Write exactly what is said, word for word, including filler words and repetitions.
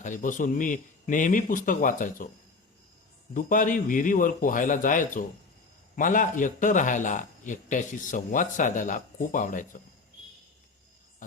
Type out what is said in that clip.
खाली बसून मी नेहमी पुस्तक वाचायचो. दुपारी विहिरीवर पोहायला जायचो. मला एकटं राहायला, एकट्याशी संवाद साधायला खूप आवडायचं.